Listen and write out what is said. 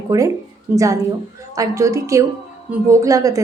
করে জানিও। আর যদি কেউ ভোগ লাগাতে